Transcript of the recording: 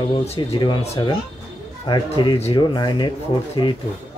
বলছি 01753098432।